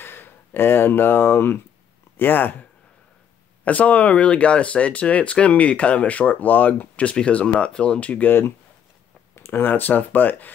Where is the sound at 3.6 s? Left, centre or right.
Left.